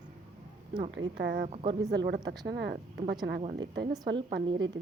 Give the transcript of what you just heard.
ನೋಡಿರಿ, ಈ ಥರ ಕುಕ್ಕರ್ ವಿಸಲ್ ಹೊಡೆದ ತಕ್ಷಣ ತುಂಬ ಚೆನ್ನಾಗಿ ಬಂದಿತ್ತು. ಇನ್ನು ಸ್ವಲ್ಪ ನೀರಿದ್ದಿದ್ದು.